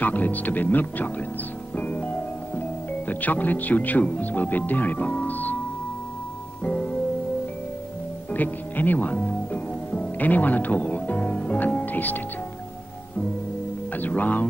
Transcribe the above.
Chocolates to be milk chocolates, the chocolates you choose will be Dairybox. Pick any one at all, and taste it. As round.